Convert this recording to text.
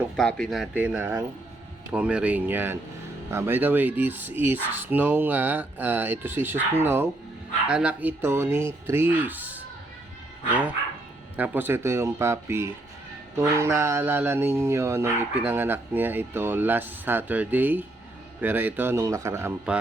Yung puppy natin ng Pomeranian. By the way, this is Snow nga. Ito si Snow. Anak ito ni Tris. No? Tapos ito yung puppy. Kung naaalala ninyo nung ipinanganak niya ito last Saturday, pero ito nung nakaraan pa.